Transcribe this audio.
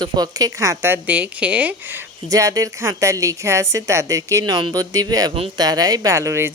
পক্ষে খাতা দেখে যাদের খাতা লেখা আছে তাদেরকে নম্বর দিবে এবং তারাই ভালো।